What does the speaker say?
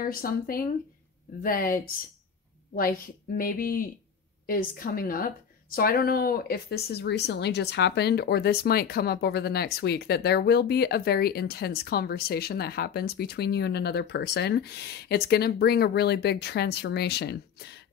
Or something that like maybe is coming up. So I don't know if this has recently just happened or this might come up over the next week, that there will be a very intense conversation that happens between you and another person. It's going to bring a really big transformation.